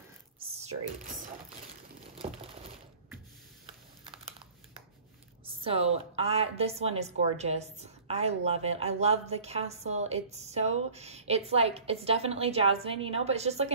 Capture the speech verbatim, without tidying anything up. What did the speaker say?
straight. So I, this one is gorgeous. I love it. I love the castle. It's so, it's like, it's definitely Jasmine, you know, but it's just like